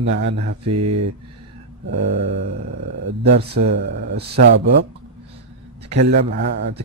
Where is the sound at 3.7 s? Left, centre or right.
Right.